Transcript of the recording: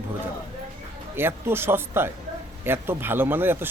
ভরে যাবে। এত সস্তায় এত ভালো মানের এত।